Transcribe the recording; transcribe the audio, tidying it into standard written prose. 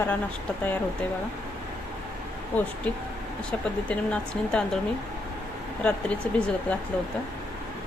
सारा नाश्ता तयार होतोय बघा, पौष्टिक. अशा पद्धतीने नाचणी तांदूळ मी रात्रीचं भिजत घातलं होतं.